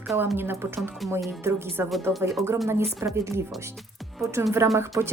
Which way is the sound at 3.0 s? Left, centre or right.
Right.